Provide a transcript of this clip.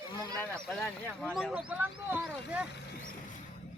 ઉમંગડાના plan છે માલે. ઉમંગનો plan બહુ સારો છે.